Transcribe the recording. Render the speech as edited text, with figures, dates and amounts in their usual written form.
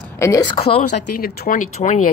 And this closed, I think, in 2020.